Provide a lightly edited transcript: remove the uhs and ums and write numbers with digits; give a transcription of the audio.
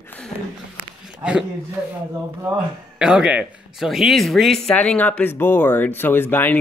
I can't shit myself, bro. Okay, so he's resetting up his board so his binding.